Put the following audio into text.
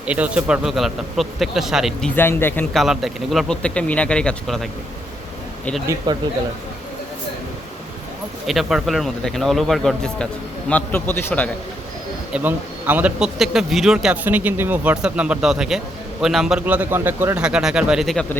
এটা হচ্ছে পার্পল কালারটা। প্রত্যেকটা শাড়ি ডিজাইন দেখেন, কালার দেখেন, এগুলোর প্রত্যেকটা মিনাকারি কাজ করা থাকবে। এটা deep purple colour, এটা পার্পলের মধ্যে দেখেন all over gorgeous কাজ, মাত্র 2500 টাকায়। এবং আমাদের প্রত্যেকটা ভিডিওর ক্যাপশনে কিন্তু imo WhatsApp number দেওয়া থাকে, ওই নাম্বারগুলোতে কন্ট্যাক্ট করে ঢাকার বাইরে থেকে আপনারা।